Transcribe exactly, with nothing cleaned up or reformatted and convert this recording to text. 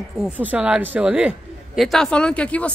O funcionário seu ali, ele tava falando que aqui você